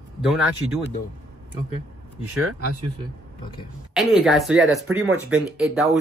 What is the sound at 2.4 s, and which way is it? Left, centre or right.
Speech, right.